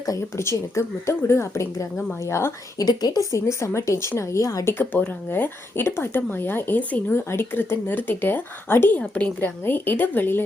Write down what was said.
கையை பிடிச்சி எனக்கு முத்தம் கொடு அப்படிங்கிறாங்க மாயா. இதை கேட்ட சீனு செம்ம டென்ஷன் ஆகி அடிக்க போறாங்க. இது பார்த்த மாயா, ஏன் சீனு அடிக்கிறத நிறுத்திட்டு அடி அப்படிங்கிறாங்க. இதை வெளியில.